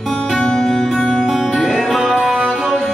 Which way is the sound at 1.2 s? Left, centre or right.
Centre.